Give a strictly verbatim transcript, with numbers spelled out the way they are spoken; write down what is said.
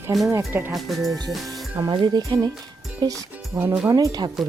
এখানেও একটা ঠাকুর হয়েছে। আমাদের এখানে বেশ ঘন ঘনই ঠাকুর।